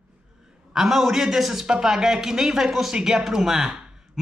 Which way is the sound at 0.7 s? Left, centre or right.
Centre.